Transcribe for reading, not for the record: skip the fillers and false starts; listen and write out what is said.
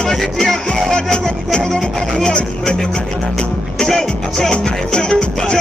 Manyi yakoowa, teeka omukono gw'omukono. Cho, cho, cho.